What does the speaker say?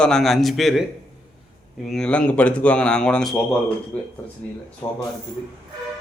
நாங்கள் 5 பேர். இவங்க எல்லாம் இங்கே படுத்துக்குவாங்க. நாங்கள் கூட அந்த சோபாவில் படுத்துக்குவேன், பிரச்சனை இல்லை. சோபா இருக்குது.